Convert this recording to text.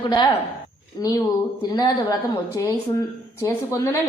కూడా నీవు త్రినాథ వ్రతము చేసుకొందునని.